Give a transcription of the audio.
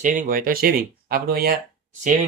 Saving હોય તો saving. આપણું અહીંયા સેવિંગ.